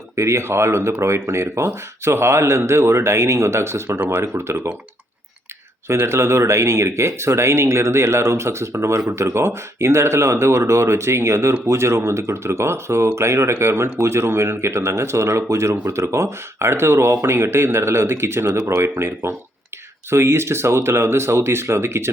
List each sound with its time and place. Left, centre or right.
0.2 s speech: right
5.9 s speech: right